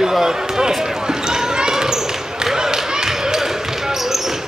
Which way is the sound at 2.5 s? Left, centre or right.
Right.